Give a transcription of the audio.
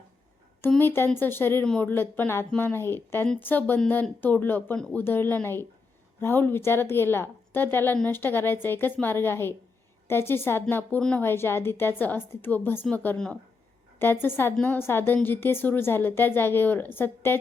तुम्ही त्यांचं शरीर मोडलंत, पण आत्मा नाही. त्यांचं बंधन तोडलं, पण उधळलं नाही. राहुल विचारात गेला. तर त्याला नष्ट करायचा एकच मार्ग आहे. त्याची साधना पूर्ण व्हायच्या आधी त्याचं अस्तित्व भस्म करणं. त्याचं साधन जिथे सुरू झालं त्या जागेवर सत्याची.